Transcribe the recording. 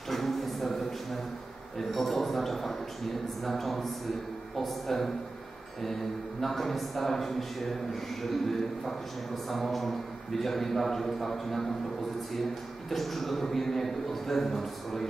Szczególnie serdeczne, bo to oznacza faktycznie znaczący postęp. Natomiast staraliśmy się, żeby faktycznie jako samorząd być jak najbardziej otwarci na tę propozycję i też przygotowujemy jakby od wewnątrz z kolei.